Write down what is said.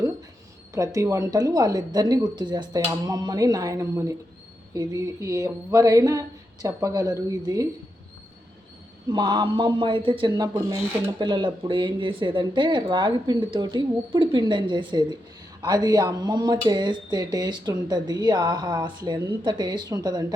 ప్రతి వంటలు వాళ్ళిద్దరినీ గుర్తు చేస్తాయి, అమ్మమ్మని నాయనమ్మని. ఇది ఎవరైనా చెప్పగలరు ఇది. మా అమ్మమ్మ అయితే చిన్నప్పుడు, మేము చిన్నపిల్లలప్పుడు ఏం చేసేదంటే రాగి పిండితోటి ఉప్పుడు పిండి అని చేసేది. అది అమ్మమ్మ చేస్తే టేస్ట్ ఉంటుంది, ఆహా అసలు ఎంత టేస్ట్ ఉంటుందంటే.